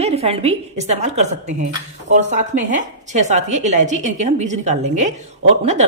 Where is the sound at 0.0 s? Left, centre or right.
Centre.